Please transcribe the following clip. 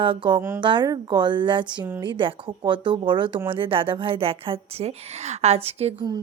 গঙ্গার গলদা চিংড়ি। দেখো কত বড়, তোমাদের দাদাভাই দেখাচ্ছে। আজকে ঘুম।